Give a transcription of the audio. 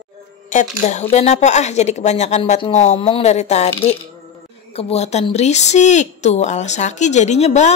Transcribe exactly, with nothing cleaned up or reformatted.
Eh dah, udah napa ah jadi kebanyakan buat ngomong dari tadi. Kebuatan berisik tuh Alsaki jadinya bang.